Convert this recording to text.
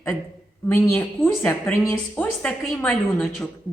Мені Кузя приніс ось такий малюночок.